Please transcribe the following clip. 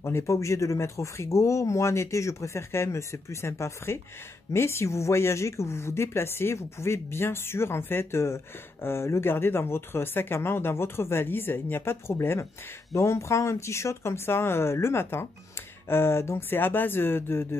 On n'est pas obligé de le mettre au frigo. Moi, en été, je préfère quand même, c'est plus sympa frais. Mais si vous voyagez, que vous vous déplacez, vous pouvez bien sûr en fait le garder dans votre sac à main ou dans votre valise. Il n'y a pas de problème. Donc on prend un petit shot comme ça le matin. Donc c'est à base de